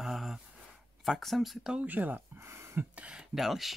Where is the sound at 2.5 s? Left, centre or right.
Right.